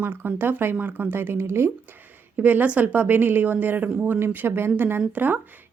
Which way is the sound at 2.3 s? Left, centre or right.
Right.